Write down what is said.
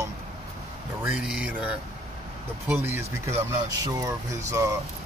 The radiator, the pulley, is because I'm not sure of his.